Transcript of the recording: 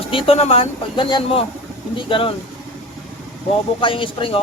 Dito naman, pag ganyan mo, hindi ganon. Bumubuka yung spring, oh.